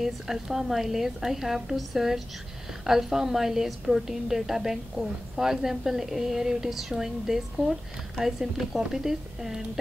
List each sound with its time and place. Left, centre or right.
0.0 s a woman's voice: centre